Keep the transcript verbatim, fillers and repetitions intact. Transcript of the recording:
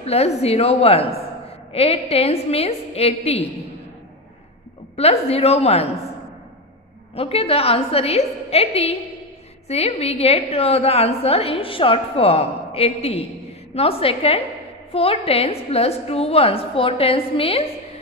Plus zero ones. eight tens means eighty plus zero ones. Okay, the answer is eighty. See, we get uh, the answer in short form, eighty. Now second, four tens plus two ones. four tens means